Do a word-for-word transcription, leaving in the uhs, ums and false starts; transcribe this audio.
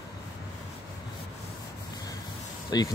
So you can